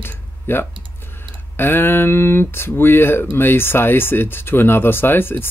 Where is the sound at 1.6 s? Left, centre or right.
Left.